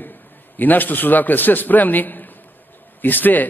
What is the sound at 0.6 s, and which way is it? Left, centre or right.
A man's voice, left.